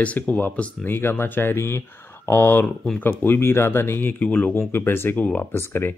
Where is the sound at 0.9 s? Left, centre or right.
Left.